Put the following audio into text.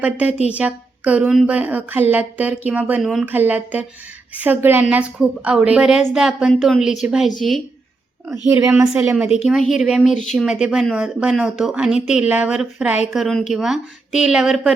पद्धतीच्या करून खाल्लात तर किंवा बनवून खाल्लात तर सगळ्यांनाच खूप आवडेल. बऱ्याचदा आपण तोंडलीची भाजी हिरव्या मसाल्यामध्ये किंवा हिरव्या मिरचीमध्ये बनवतो आणि तेलावर फ्राय करून किंवा तेलावर.